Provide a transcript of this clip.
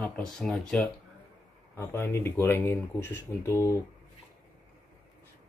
Apa sengaja apa ini digorengin khusus untuk.